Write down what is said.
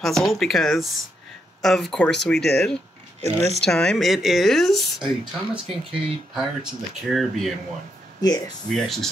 Puzzle because, of course, we did. And this time it is a Thomas Kinkade Pirates of the Caribbean one. Yes. We actually